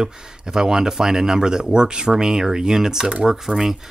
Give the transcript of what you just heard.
If I wanted to find a number that works for me or units that work for me.